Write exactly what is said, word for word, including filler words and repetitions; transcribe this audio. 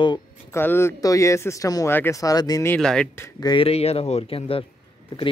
तो कल तो ये सिस्टम हुआ है कि सारा दिन ही लाइट गई रही है लाहौर के अंदर।